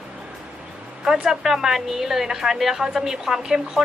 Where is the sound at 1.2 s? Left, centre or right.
Centre.